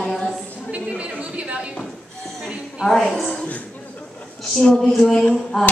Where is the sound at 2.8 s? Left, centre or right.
Centre.